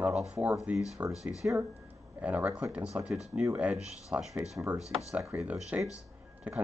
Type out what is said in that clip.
On all four of these vertices here, and I right-clicked and selected new edge slash face from vertices. So that created those shapes to kind